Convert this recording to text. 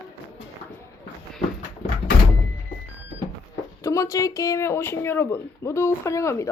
두 번째 게임에 오신 여러분 모두 환영합니다.